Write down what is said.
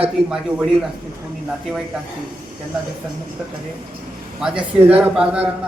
माझे वडील असतील, कोणी नातेवाईक असतील, त्यांना व्यसनमुक्त करेल. माझ्या शेजारा पाजारांना.